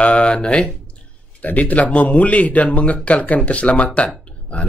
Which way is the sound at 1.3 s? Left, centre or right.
Left.